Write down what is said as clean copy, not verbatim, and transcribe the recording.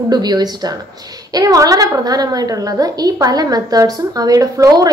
ഉപയോഗിച്ചിട്ടാണ്. ഇനി വളരെ പ്രധാനമായിട്ടുള്ളത് ഈ പല മെത്തേഡ്സും അവയുടെ ഫ്ലോ